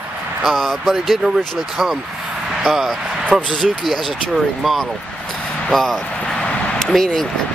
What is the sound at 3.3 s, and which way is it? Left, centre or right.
Speech, right.